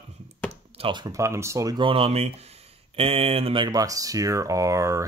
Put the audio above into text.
Topps Chrome Platinum slowly growing on me. And the mega boxes here are